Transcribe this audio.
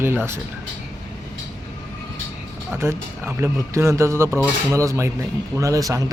असेल. आता आपल्या मृत्यूनंतरचा तर प्रवास कुणालाच माहीत नाही, कुणाला सांगता.